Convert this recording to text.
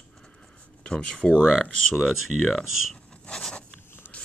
times 4x, so that's yes.